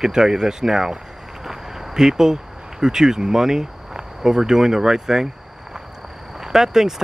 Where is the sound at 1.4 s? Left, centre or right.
Centre.